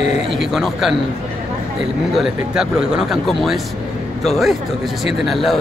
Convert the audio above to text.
Y que conozcan el mundo del espectáculo, que conozcan cómo es todo esto, que se sienten al lado.